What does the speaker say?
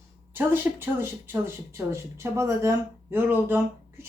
Çalışıp çalışıp çalışıp çalışıp çabaladım, yoruldum.